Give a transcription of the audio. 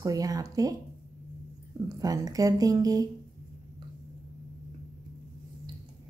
को यहाँ पे बंद कर देंगे।